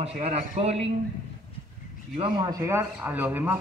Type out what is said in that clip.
A llegar a Colin y vamos a llegar a los demás.